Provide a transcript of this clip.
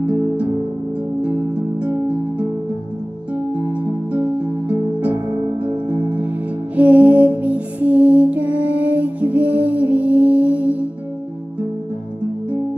Help me sing like a baby.